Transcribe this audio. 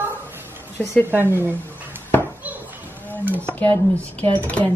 Je sais pas, Mimi. Muscade, muscade, cannelle.